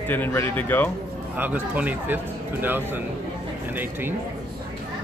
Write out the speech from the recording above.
In and ready to go. August 25th, 2018.